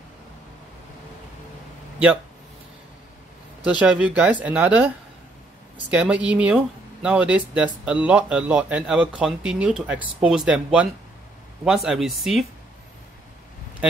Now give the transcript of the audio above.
Yep. To share with you guys another scammer email. Nowadays there's a lot, and I will continue to expose them once I receive.